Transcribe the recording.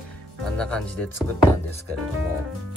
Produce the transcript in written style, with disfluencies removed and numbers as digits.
あんな感じで作ったんですけれども。